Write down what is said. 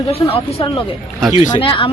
Irrigation officer লগে। কি হইছে? মানে।